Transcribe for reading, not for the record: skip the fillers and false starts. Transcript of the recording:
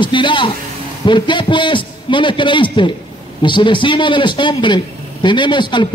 Dirá: ¿por qué pues no le creíste? Y si decimos de los hombres, tenemos al